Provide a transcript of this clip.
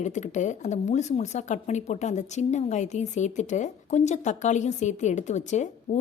எடுத்துக்கிட்டு அந்த முழுசு முழுசாக கட் பண்ணி போட்டு அந்த சின்ன வெங்காயத்தையும் சேர்த்துட்டு கொஞ்சம் தக்காளியும் சேர்த்து எடுத்து வச்சு.